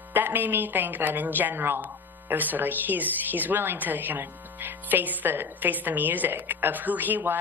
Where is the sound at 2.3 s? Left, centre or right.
Right.